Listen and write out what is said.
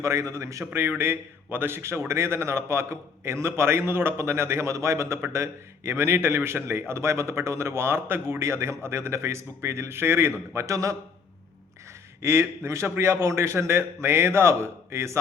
പറയുന്നത് നിമിഷപ്രിയയുടെ വധശിക്ഷ ഉടനെ തന്നെ നടപ്പാക്കും എന്ന് പറയുന്നതോടൊപ്പം തന്നെ അദ്ദേഹം അതുമായി ബന്ധപ്പെട്ട് യമനി ടെലിവിഷനിലെ അതുമായി ബന്ധപ്പെട്ട് വന്നൊരു വാർത്ത കൂടി അദ്ദേഹം അദ്ദേഹത്തിന്റെ ഫേസ്ബുക്ക് പേജിൽ ഷെയർ ചെയ്യുന്നുണ്ട്. മറ്റൊന്ന്, ഈ നിമിഷപ്രിയ ഫൗണ്ടേഷന്റെ നേതാവ് ഈ